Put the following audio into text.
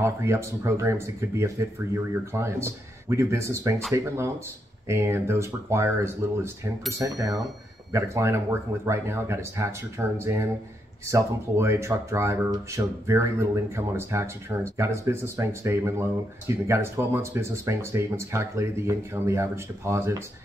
Offer you up some programs that could be a fit for you or your clients. We do business bank statement loans, and those require as little as 10% down. I've got a client I'm working with right now, got his tax returns in, self-employed truck driver, showed very little income on his tax returns, got his business bank statement loan, excuse me, got his 12 months business bank statements, calculated the income, the average deposits.